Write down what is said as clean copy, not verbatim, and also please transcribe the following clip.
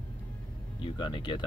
You're gonna get